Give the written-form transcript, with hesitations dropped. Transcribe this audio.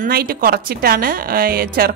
നന്നായിട്ട് കുറച്ചിട്ടാണ്.